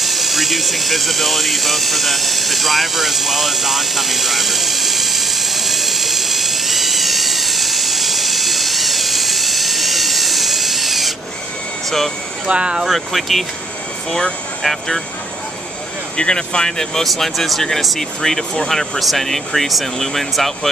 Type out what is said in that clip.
Reducing visibility both for the driver as well as the oncoming driver. So wow. For a quickie, before, after, you're going to find that most lenses you're going to see 300 to 400% increase in lumens output.